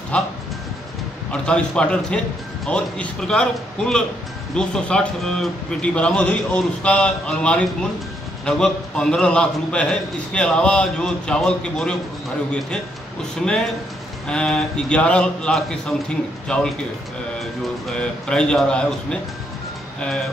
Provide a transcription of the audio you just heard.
था, 48 क्वार्टर थे और इस प्रकार कुल 260 पेटी बरामद हुई और उसका अनुमानित मूल्य लगभग 15 लाख रुपए है। इसके अलावा जो चावल के बोरे भरे हुए थे उसमें 11 लाख के समथिंग चावल के जो प्राइस आ रहा है उसमें।